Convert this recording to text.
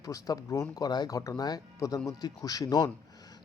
প্রস্তাব গ্রহণ করায় ঘটনায় প্রধানমন্ত্রী খুশি নন।